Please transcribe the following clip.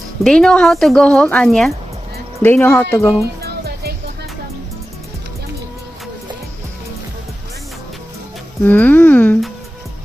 They know how to go home, Anya? They know how to go home?